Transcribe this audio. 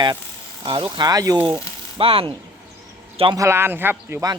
8ลูกค้าอยู่บ้าน จอมพลานครับอยู่บ้าน